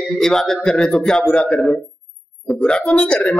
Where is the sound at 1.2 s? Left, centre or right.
Left.